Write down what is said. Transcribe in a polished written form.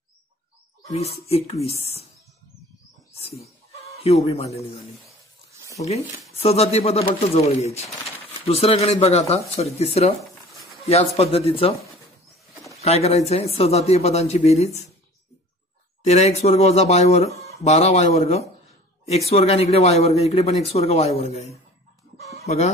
20, 21 C. ही उभी मांडणी झाली. ओके, सजातीय पद फक्त जवळ घ्यायची. दुसरं गणित बघा आता, सॉरी तिसरं, याच पद्धतीचं काय करायचंय, सजातीय पदांची बेरीज. 13 एक्स वर्ग वजा 12 वाय वर्ग, एक्स वर्ग आणि इकडे वाय वर्ग, इकडे पण एक्स वर्ग वाय वर्ग आहे. बघा.